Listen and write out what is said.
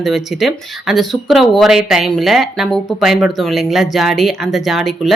வச்சுட்டு அந்த சுக்கிர ஓரை டைமில் நம்ம உப்பு பயன்படுத்துவோம் இல்லைங்களா, ஜாடி, அந்த ஜாடிக்குள்ளே.